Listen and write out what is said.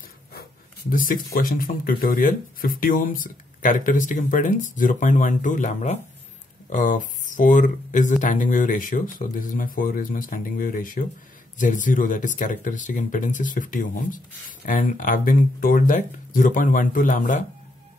The sixth question from tutorial, 50 ohms characteristic impedance, 0.12 lambda, 4 is the standing wave ratio. So this is my 4 is my standing wave ratio. Z0, that is characteristic impedance, is 50 ohms, and I've been told that 0.12 lambda